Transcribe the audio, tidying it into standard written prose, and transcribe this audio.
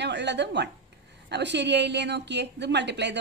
ഉള്ളത് 1. അപ്പോൾ ശരിയായില്ലേ നോക്കിയേ. ഇത് മൾട്ടിപ്ലൈ ചെയ്ത്.